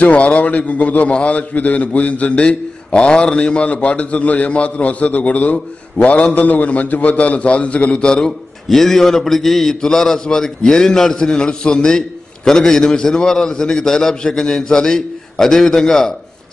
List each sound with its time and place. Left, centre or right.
0.0 s a man's voice: left
8.6 s a man's voice: centre